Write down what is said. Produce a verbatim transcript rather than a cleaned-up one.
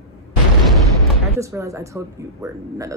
I just realized I told you where none of